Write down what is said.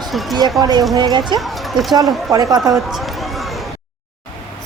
শুকিয়ে করে এ হয়ে গেছে। তো চলো পরে কথা হচ্ছে।